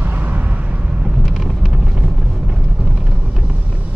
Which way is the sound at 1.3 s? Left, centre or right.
Centre.